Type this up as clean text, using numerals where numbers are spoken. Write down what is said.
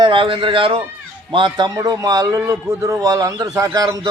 రాఘవేంద్ర గారు, మా తమ్ముడు, మా అల్లుళ్ళు, కూతురు వాళ్ళందరి సహకారంతో.